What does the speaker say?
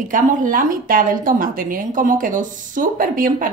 Picamos la mitad del tomate. Miren cómo quedó súper bien.